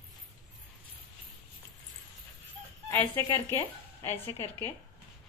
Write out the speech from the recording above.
ऐसे करके, ऐसे करके।